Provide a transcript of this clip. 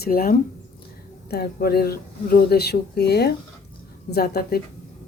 ছিলাম। তারপরে রোদে শুকিয়ে যাতাতে।